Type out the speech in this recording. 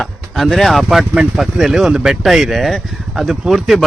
ಅಂದರೆ ಅಪಾರ್ಟ್ಮೆಂಟ್ ಪಕ್ಕದಲ್ಲಿ ಒಂದು ಬೆಟ್ಟ ಇದೆ, ಅದು ಪೂರ್ತಿ.